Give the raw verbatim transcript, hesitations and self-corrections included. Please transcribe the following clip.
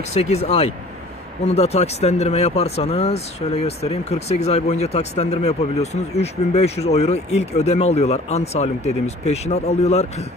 sekiz ay. Bunu da taksitlendirme yaparsanız şöyle göstereyim. kırk sekiz ay boyunca taksitlendirme yapabiliyorsunuz. üç bin beş yüz euro ilk ödeme alıyorlar. Anzahlung dediğimiz peşinat alıyorlar.